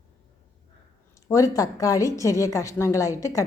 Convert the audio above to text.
ഒരു തക്കാളി ചെറിയ കഷ്ണങ്ങളായിട്ട് കട്ട്.